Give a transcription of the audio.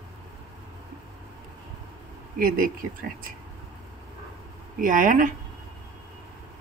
ये देखिए फ्रेंड्स, ये आया ना।